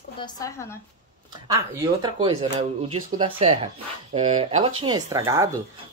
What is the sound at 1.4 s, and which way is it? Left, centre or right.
Speech, centre.